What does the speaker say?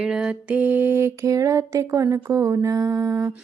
खेळते खेळते कोण कोण.